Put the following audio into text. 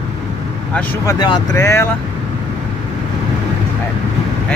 A chuva deu uma trela.